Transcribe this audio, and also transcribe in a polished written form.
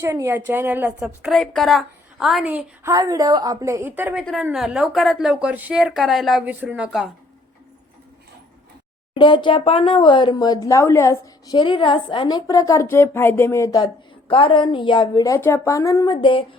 या चॅनलला सबस्क्राईब करा आणि हा व्हिडिओ आपल्या इतर मित्रांना लवकरात लवकर शेअर करायला विसरू नका. विड्याच्या पानावर मध लावल्यास शरीरास अनेक प्रकारचे फायदे मिळतात, कारण या विड्याच्या पानांमध्ये.